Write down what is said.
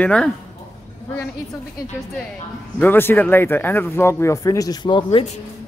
Dinner? We're gonna eat something interesting. We will see that later. End of the vlog, we will finish this vlog with.